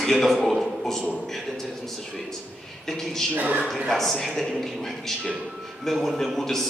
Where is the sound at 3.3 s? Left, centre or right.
Right.